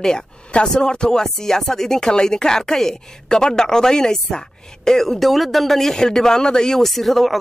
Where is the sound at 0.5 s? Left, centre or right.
Left.